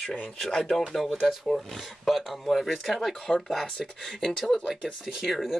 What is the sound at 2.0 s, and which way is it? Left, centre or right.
Speech, centre.